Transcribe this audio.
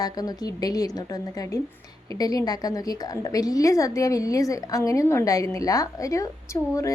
ഉണ്ടാക്കാൻ നോക്കി. ഇഡ്ഡലി ആയിരുന്നു കേട്ടോ ഒന്ന് കടി. ഇഡ്ഡലി ഉണ്ടാക്കാൻ നോക്കി. വലിയ സദ്യ വലിയ അങ്ങനെയൊന്നും ഉണ്ടായിരുന്നില്ല. ഒരു ചോറ്.